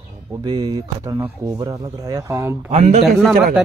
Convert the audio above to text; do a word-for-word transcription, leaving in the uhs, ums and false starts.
अबे ये खतरनाक कोबरा लग रहा है यार। हाँ अंदर कैसे चला गया?